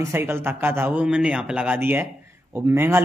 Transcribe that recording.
Cycle तक का था वो मैंने यहाँ पे लगा दिया है और महंगा।